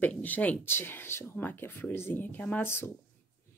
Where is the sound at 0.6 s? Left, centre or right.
Left.